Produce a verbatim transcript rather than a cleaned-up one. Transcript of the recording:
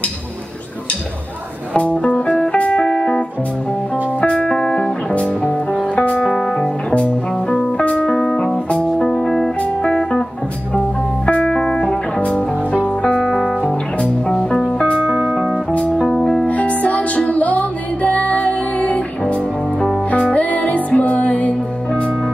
Such a lonely day, and it's mine.